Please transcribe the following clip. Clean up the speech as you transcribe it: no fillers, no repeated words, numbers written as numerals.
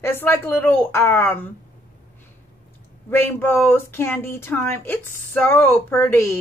It's like little rainbows, candy time. It's so pretty.